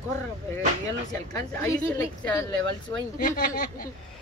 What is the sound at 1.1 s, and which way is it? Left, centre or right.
Speech, centre.